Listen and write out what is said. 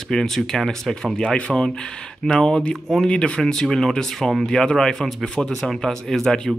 Experience you can expect from the iPhone. Now, the only difference you will notice from the other iPhones before the 7 Plus is that you